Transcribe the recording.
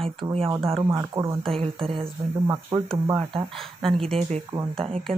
ಆಯಿತು, ಯಾವ್ದಾದ್ರು ಮಾಡಿಕೊಡು ಅಂತ ಹೇಳ್ತಾರೆ ಹಸ್ಬೆಂಡು. ಮಕ್ಕಳು ತುಂಬ ಹಠ, ನನಗಿದೇ ಬೇಕು ಅಂತ. ಯಾಕೆಂದರೆ.